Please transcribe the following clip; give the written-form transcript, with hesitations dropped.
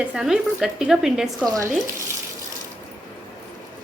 చేశాను. ఇప్పుడు గట్టిగా పిండేసుకోవాలి.